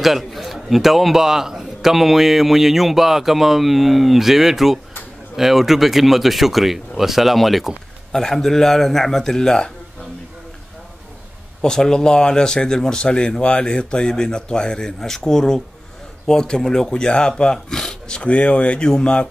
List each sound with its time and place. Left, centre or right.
0.0 s a man's voice: centre
8.2 s speech: centre
11.6 s speech: centre